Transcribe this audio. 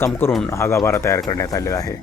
काम करून हा गाभारा तयार करण्यात आलेला आहे.